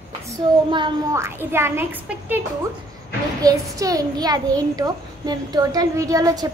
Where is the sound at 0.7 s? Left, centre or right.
Centre.